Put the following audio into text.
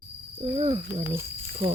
เออ บัดนี้พ้